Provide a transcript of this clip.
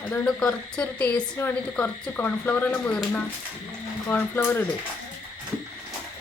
അതുകൊണ്ട് കുറച്ചൊരു ടേസ്റ്റിന് വേണ്ടിയിട്ട് കുറച്ച് കോൺഫ്ലവറെല്ലാം വേറുന്ന കോൺഫ്ലവർ ഇടും.